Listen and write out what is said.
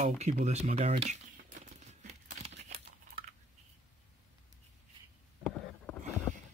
I'll keep all this in my garage.